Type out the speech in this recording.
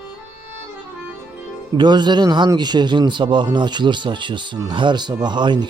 Gözlerin hangi şehrin sabahına açılırsa açılsın, her sabah aynı.